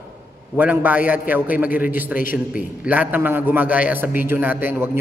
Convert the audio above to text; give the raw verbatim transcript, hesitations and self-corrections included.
Walang bayad, kaya huwag kayo mag-registration fee. Lahat ng mga gumagaya sa video natin, huwag nyo.